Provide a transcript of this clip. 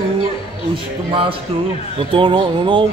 Už to máš tu. No to no.